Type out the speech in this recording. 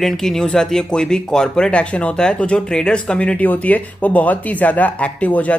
की न्यूज़ आती है, कोई भी कॉर्पोरेट एक्शन होता है, तो जो ट्रेडर्स कम्युनिटी होती है वो बहुत ही ज़्यादा एक्टिव हो जाती।